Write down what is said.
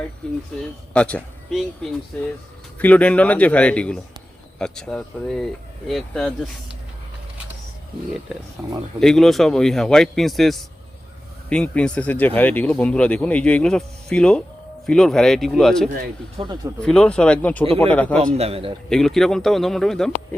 White princess, আচ্ছা, pink princess, ফিলোডেন্ড্রনের যে ভ্যারাইটিগুলো। আচ্ছা, তারপরে একটা আছে কি এটা সামার। এইগুলো সব ওই হ্যাঁ, white princess, pink প্রিন্সেসের যে ভ্যারাইটিগুলো বন্ধুরা দেখুন, এই যে এগুলো সব ফিলোর ভ্যারাইটিগুলো আছে। ভ্যারাইটি ছোট ছোট। ফিলোর সব একদম ছোট পটে রাখা আছে। কম দামের আর। এগুলো কীরকম তাও মোটামুটি দাম?